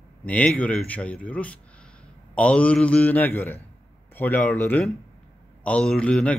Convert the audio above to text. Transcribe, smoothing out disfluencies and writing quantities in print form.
Neye göre üçe ayırıyoruz? Ağırlığına göre. Polarların ağırlığına.